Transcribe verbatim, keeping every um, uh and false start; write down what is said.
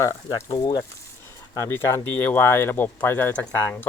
อยากรู้อยาก อ่ามีการ DIY ระบบไฟอะไรต่างๆ